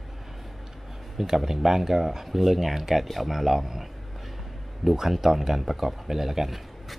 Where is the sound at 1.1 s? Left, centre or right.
Centre.